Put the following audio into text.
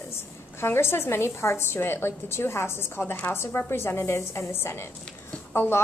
Congress has many parts to it, like the two houses called the House of Representatives and the Senate. A law